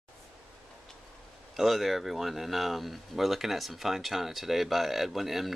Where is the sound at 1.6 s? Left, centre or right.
Centre.